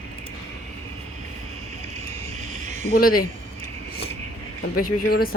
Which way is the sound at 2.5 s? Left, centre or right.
Right.